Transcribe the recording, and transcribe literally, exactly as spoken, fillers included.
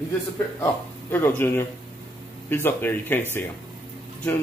He disappeared. Oh, there goes Junior. He's up there. You can't see him. Junior.